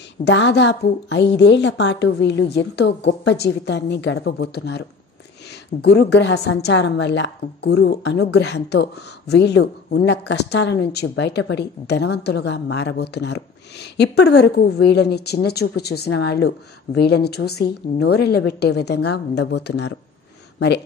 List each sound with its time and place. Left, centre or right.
0.2 s a woman's voice: left